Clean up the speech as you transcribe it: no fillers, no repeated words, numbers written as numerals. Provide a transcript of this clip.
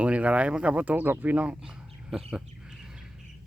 มื้อนี้ก็ไรมันก็บ่ตกดอกพี่น้อง